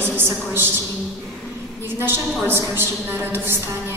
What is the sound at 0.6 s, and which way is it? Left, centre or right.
A woman's voice, right.